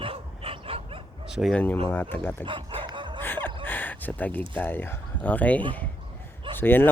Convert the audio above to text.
So yun yung mga taga-Taguig. Sa Taguig tayo. Okay. So yan lang.